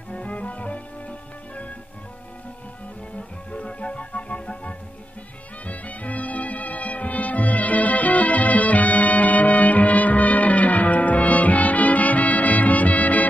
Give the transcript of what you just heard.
(no speech)